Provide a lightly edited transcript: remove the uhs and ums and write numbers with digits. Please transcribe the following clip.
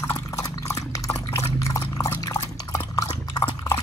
(no speech)